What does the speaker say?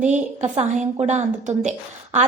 సహాయం కూడా అందుతుంది.